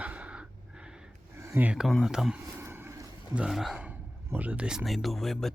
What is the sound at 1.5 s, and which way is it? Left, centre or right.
Speech, right.